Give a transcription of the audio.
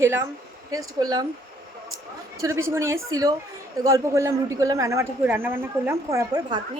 খেলাম, টেস্ট করলাম। ছোটো পিসিমণি এসেছিলো, তো গল্প করলাম, রুটি করলাম, রান্নাবান্না করলাম, করার পর ভাত নিয়ে।